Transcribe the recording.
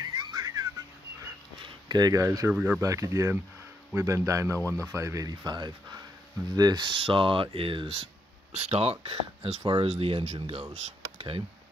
Okay guys, here we are back again. We've been dyno on the 585. This saw is stock as far as the engine goes, okay?